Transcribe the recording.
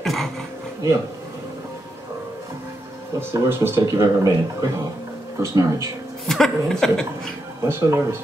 Neil, what's the worst mistake you've ever made? Quick. First marriage. Good answer. Why so nervous?